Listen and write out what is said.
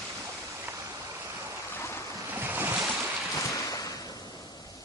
(no speech)